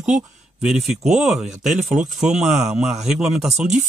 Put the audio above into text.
Verificou, até ele falou que foi uma regulamentação difícil.